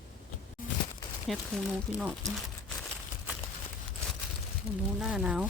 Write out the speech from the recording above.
เห็ดหูหนูพี่น้อง หูหนูหน้าหนาว